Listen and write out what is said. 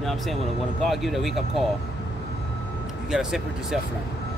You know what I'm saying? When God gives you that wake-up call, you got to separate yourself from it.